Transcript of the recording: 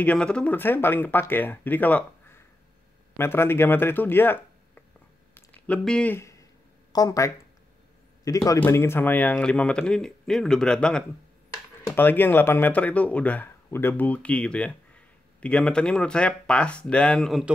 3 meter itu menurut saya yang paling kepake ya. Jadi kalau meteran 3 meter itu dia lebih compact. Jadi kalau dibandingin sama yang 5 meter ini udah berat banget. Apalagi yang 8 meter itu udah bulky gitu ya. 3 meter ini menurut saya pas, dan untuk